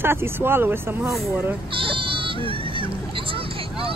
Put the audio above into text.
Tati swallowing some of her water. It's okay.